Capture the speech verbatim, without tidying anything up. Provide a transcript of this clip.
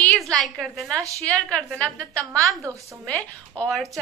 Please like कर देना, share कर देना अपने तमाम दोस्तों में और।